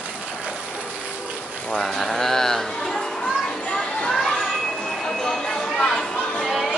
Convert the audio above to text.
Wow.